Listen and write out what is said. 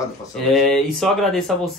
E só agradeço a você.